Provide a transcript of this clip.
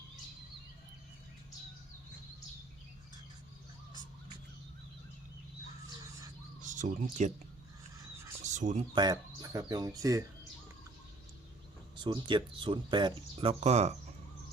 07 08นะครับพี่น้องซี่07 08แล้วก็